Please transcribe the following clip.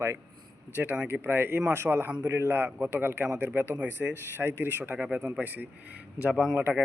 পাই, যেটা নাকি প্রায় এই মাসও আলহামদুলিল্লাহ গতকালকে আমাদের বেতন হয়েছে 3700 টাকা বেতন পাইছি, যা বাংলা টাকায়।